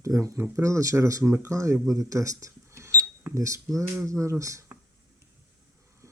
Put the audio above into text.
Вимкнув прилад, ще раз вмикаю, буде тест дисплею зараз.